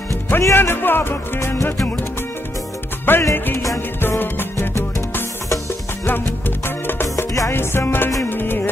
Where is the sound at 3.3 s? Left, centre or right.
Left.